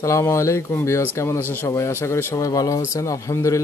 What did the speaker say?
আসসালামু আলাইকুম ভিউয়ার্স, কেমন আছেন সবাই? আশা করি সবাই ভালো আছেন। আলহামদুলিল্লাহ।